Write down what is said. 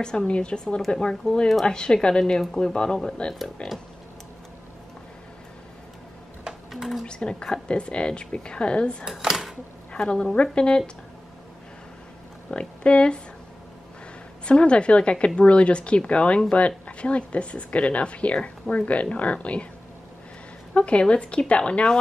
So I'm gonna use just a little bit more glue. I should have got a new glue bottle, but that's okay. I'm just gonna cut this edge because it had a little rip in it, like this. Sometimes I feel like I could really just keep going, but I feel like this is good enough here. We're good, aren't we? Okay, let's keep that one. Now.